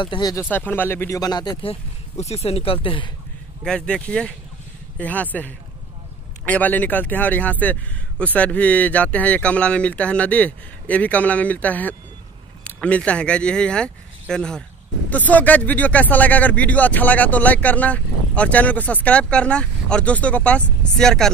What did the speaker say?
निकलते हैं, ये जो साइफन वाले वीडियो बनाते थे उसी से निकलते हैं गाइस। देखिए यहाँ से है ये वाले निकलते हैं और यहाँ से उस साइड भी जाते हैं। ये कमला में मिलता है नदी, ये भी कमला में मिलता है गाइस। यही है ये नहर। तो so guys video कैसा लगा? अगर वीडियो अच्छा लगा तो लाइक करना और चैनल को सब्सक्राइब करना और दोस्तों के पास शेयर करना।